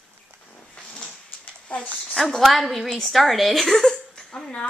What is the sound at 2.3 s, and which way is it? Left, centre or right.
A woman's voice, centre.